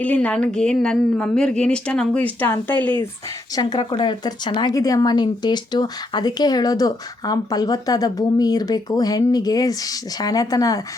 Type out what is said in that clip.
ಇಲ್ಲಿ ನನಗೇನು ನನ್ನ ಮಮ್ಮಿಯವ್ರಿಗೆ ಏನು ಇಷ್ಟ ನನಗೂ ಇಷ್ಟ ಅಂತ ಇಲ್ಲಿ ಶಂಕರ ಕೂಡ ಹೇಳ್ತಾರೆ. ಚೆನ್ನಾಗಿದೆ ಅಮ್ಮ ನಿನ್ನ ಟೇಸ್ಟು, ಅದಕ್ಕೆ ಹೇಳೋದು ಆ ಫಲವತ್ತಾದ ಭೂಮಿ ಇರಬೇಕು ಹೆಣ್ಣಿಗೆ, ಶಾಣೆತನ.